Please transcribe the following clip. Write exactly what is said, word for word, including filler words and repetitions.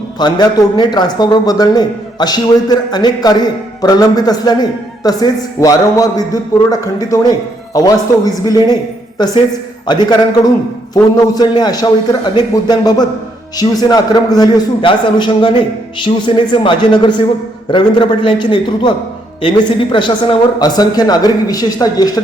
फांद्या तोडणे, ट्रान्सफॉर्मर बदलणे अशी व इतर अनेक कार्ये प्रलंबित असल्याने, तसेच वारंवार विद्युत पुरवठा खंडित होणे, अवास्तव वीज बिल येणे, तसेच अधिकाऱ्यांकडून फोन न उचलणे अशा व इतर अनेक मुद्द्यांबाबत शिवसेना आक्रमक झाली असून, त्याच अनुषंगाने शिवसेनेचे माजी नगरसेवक रवींद्र पाटील यांच्या नेतृत्वात M S E B प्रशासनावर असंख्य नागरिक, विशेषतः ज्येष्ठ.